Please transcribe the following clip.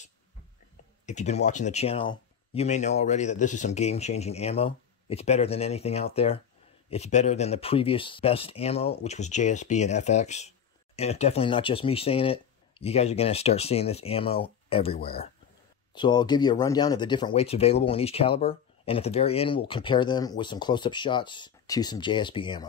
If you've been watching the channel, you may know already that this is some game-changing ammo. It's better than anything out there. It's better than the previous best ammo, which was JSB and FX. And it's definitely not just me saying it. You guys are going to start seeing this ammo everywhere. So I'll give you a rundown of the different weights available in each caliber. And at the very end, we'll compare them with some close-up shots to some JSB ammo.